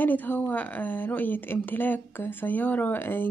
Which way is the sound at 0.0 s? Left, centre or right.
Left.